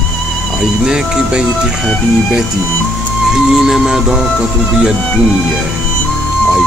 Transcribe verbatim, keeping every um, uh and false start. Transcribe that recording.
عيناك بيت حبيبتي حينما ضاقت بي الدنيا.